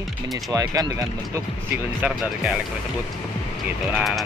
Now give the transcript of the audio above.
menyesuaikan dengan bentuk silencer dari KLX tersebut gitu. Nah,